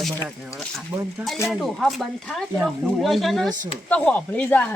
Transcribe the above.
બંધ થા. અલ્યા ડોહા બંધ થા, પેલો હુર્યો છે ને તો હોભળી જા.